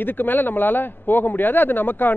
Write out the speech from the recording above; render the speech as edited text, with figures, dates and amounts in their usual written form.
இதுக்கு மேல நம்மளால போக முடியாது. அது நமக்கான.